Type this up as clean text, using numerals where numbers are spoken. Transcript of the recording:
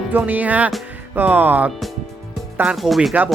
ช่วงนี้ฮะก็ ต้านโควิดครับ